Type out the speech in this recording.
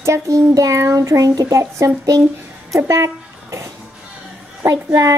Ducking down, trying to get something. Her back like that.